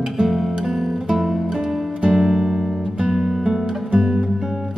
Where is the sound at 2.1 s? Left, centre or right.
Centre.